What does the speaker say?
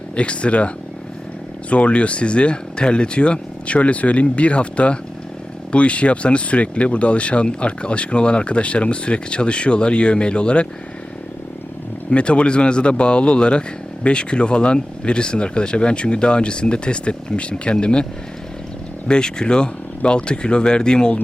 Ekstra zorluyor sizi, terletiyor. Şöyle söyleyeyim, bir hafta bu işi yapsanız sürekli, burada alışkın olan arkadaşlarımız sürekli çalışıyorlar yövmeli olarak. Metabolizmanıza da bağlı olarak 5 kilo falan verirsiniz arkadaşlar. Ben çünkü daha öncesinde test etmiştim kendimi. 5 kilo, 6 kilo verdiğim oldu.